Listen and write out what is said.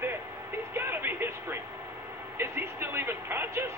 He's got to be history. Is he still even conscious?